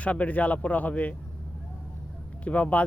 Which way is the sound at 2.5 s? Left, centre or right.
Left.